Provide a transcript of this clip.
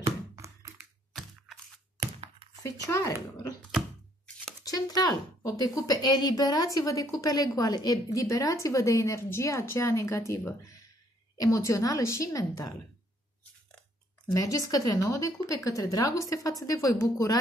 Fecioarelor. Central, 8 de cupe, eliberați-vă de cupele goale, eliberați-vă de energia aceea negativă, emoțională și mentală. Mergeți către 9 de cupe, către dragoste față de voi, bucurați.